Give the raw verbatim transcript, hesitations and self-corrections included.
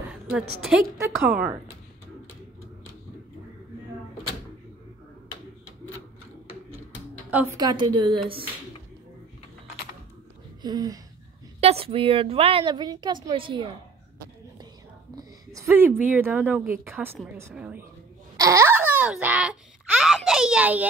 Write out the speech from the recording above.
Let's take the card. I forgot to do this. Hmm. That's weird. Why I never get customers here? It's really weird. I don't get customers, really. Hello there.